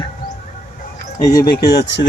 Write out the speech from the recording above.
এই যে বেঁকে যাচ্ছে।